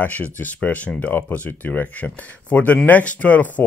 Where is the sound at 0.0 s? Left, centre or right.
Left.